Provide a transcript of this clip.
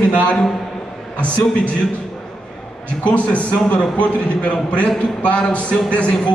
Seminário, a seu pedido, de concessão do aeroporto de Ribeirão Preto para o seu desenvolvimento.